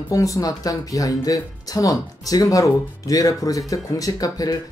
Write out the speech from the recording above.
뽕숭아학당 비하인드 1000원. 지금 바로 뉴에라 프로젝트 공식 카페를